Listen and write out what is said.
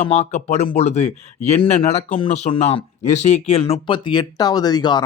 ஆக்கப்படும் பொழுது என்ன நடக்கும்னு சொன்னா, எசேக்கியேல் 38வது அதிகாரம்.